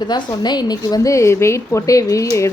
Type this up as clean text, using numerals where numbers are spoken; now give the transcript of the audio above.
தான் சொன்னேன். இன்றைக்கி வந்து வெயிட் போட்டே வீடியோ.